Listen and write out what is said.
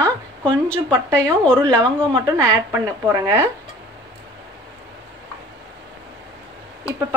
கொஞ்சம் பட்டையும் ஒரு லவங்கம் மட்டும் நான் ஆட் பண்ண போகிறேங்க. இப்போ.